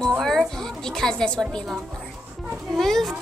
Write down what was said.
More because this would be longer. Move.